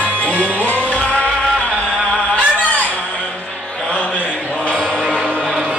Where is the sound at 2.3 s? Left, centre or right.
Left.